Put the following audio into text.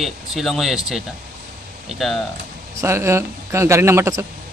শিলং হয়ে এসছে এটা। স্যার, গাড়ির নাম্বারটা স্যার?